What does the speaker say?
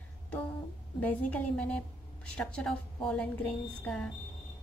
तो बेसिकली मैंने structure of pollen grains का।